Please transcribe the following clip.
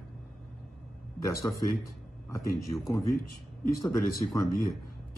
Desta feita, atendi o convite e estabeleci com a Bia.